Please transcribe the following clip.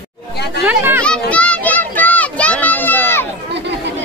Jai Malhar.